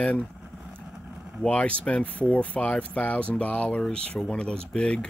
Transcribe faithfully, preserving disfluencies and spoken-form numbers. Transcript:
Why spend four or five thousand dollars for one of those big